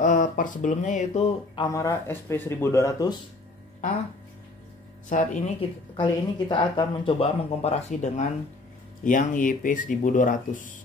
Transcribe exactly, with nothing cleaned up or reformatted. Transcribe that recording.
Uh, part sebelumnya yaitu Amara S P seribu dua ratus A. Saat ini kita, kali ini kita akan mencoba mengkomparasi dengan yang Y P seribu dua ratus.